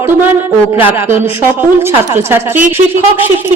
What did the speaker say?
বর্তমান ও প্রাক্তন সকল ছাত্রছাত্রী, শিক্ষক শিক্ষিকা।